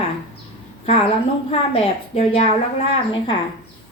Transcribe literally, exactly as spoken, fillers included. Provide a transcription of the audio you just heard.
ค่ะเรานุ่งผ้าแบบยาวๆลากๆเนี่ยค่ะ